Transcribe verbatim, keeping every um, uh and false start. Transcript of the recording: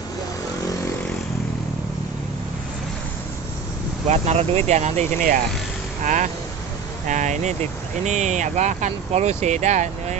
Buat naruh duit ya nanti sini ya. Ah, nah ini ini apa kan polusi dah.